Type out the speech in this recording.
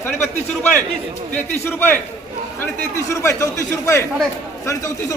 3250 रुपये, 3300 रुपये, 3350 रुपये, 3400 रुपये, 3450.